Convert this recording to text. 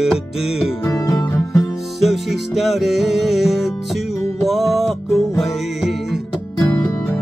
Do. So she started to walk away.